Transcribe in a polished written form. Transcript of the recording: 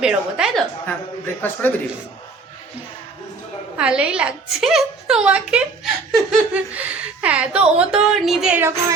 বেরোবো, তাই তো? হ্যাঁ, ব্রেকফাস্ট করে বেরিয়ে পড়বো। ভালোই লাগছে তোমাকে। হ্যাঁ, তো ও তো নিজে এরকম।